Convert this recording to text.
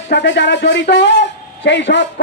সাথে যারা জড়িত সেই সব।